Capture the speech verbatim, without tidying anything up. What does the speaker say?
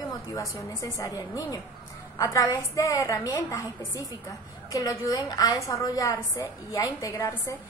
Y motivación necesaria al niño, a través de herramientas específicas que lo ayuden a desarrollarse y a integrarse.